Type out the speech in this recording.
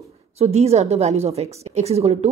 So these are the values of x. X is equal to 2.